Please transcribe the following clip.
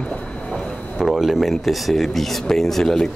Probablemente se dispense la lectura.